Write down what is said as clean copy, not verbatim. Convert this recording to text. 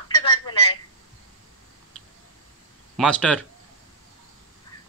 घर मिला है। मास्टर।